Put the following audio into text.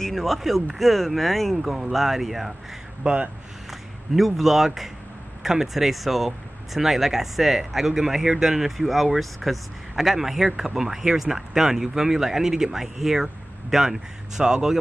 You know, I feel good, man. I ain't gonna lie to y'all. But new vlog coming today. So tonight, like I said, I go get my hair done in a few hours because I got my hair cut, but my hair's not done. You feel me? Like, I need to get my hair done. So I'll go get